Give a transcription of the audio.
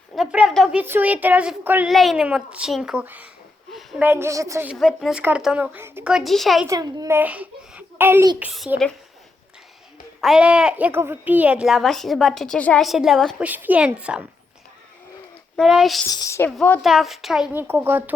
Naprawdę obiecuję teraz, że w kolejnym odcinku będzie, że coś wytnę z kartonu. Tylko dzisiaj zrobimy eliksir. Ale ja go wypiję dla was i zobaczycie, że ja się dla was poświęcam. Na razie się woda w czajniku gotuje.